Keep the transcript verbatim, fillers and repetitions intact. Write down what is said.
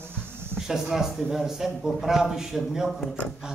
Szesnasty werset, bo prawy siedmiokroć upadnie.